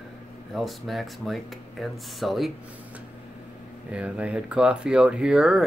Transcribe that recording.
Else, Max, Mike, and Sully. And I had coffee out here.